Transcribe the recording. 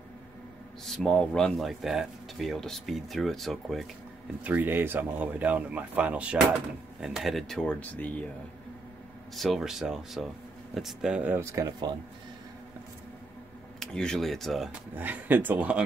Small run like that, to be able to speed through it so quick. In 3 days, I'm all the way down to my final shot and headed towards the Silvercel. So that was kind of fun. Usually it's a it's a long